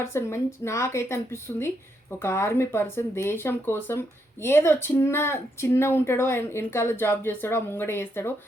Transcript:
Person మంచి నాకైతే అనిపిస్తుంది. ఒక ఆర్మీ పర్సన్ దేశం కోసం ఏదో చిన్న చిన్న ఉంటాడో, వెనకాల జాబ్ చేస్తాడో, ముంగడ చేస్తాడో.